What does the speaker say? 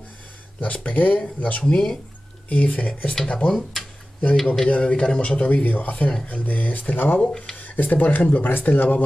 Las pegué, las uní y hice este tapón. Ya digo que ya dedicaremos otro vídeo a hacer el de este lavabo. Este, por ejemplo, para este lavabo.